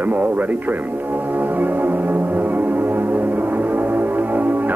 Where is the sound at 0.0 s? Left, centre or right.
Right.